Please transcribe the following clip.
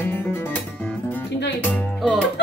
긴장했지? 어.